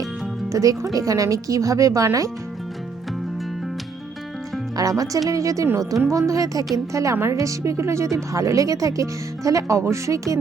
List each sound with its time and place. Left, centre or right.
0.5 s a woman's voice: right
4.8 s speech: right
5.3 s a woman's voice: right
5.7 s a woman's voice: right
6.1 s a woman's voice: right